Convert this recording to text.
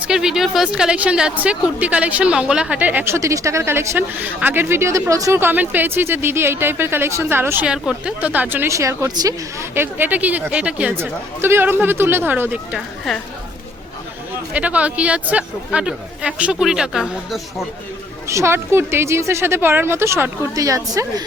আজকের ভিডিওর first collection যাচ্ছে কুর্তি কালেকশন, মঙ্গলাহাটের 130 টাকার কালেকশন। আগের ভিডিওতে প্রচুর কমেন্ট পেয়েছি যে দিদি এই টাইপের কালেকশন আরও শেয়ার করতে, তো তার জন্যই শেয়ার করছি। এটা কি আছে? তুমি ওরমভাবে তুলে ধরো ওদিকটা। হ্যাঁ, এটা কি যাচ্ছে? 120 টাকা। শর্ট কুর্তি, এই জিন্সের সাথে পরার মতো শর্ট কুর্তি যাচ্ছে।